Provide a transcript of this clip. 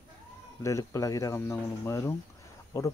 lelíkpé lagidak émna ngolu médung. Odo.